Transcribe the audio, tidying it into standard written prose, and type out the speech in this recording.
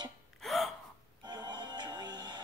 Your dream.